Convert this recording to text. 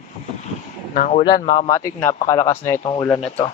Ng ulan, mga kamatik, napakalakas na itong ulan na ito.